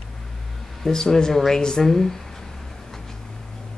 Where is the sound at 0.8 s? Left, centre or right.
Centre.